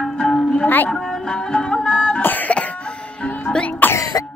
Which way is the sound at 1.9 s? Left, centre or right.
Left.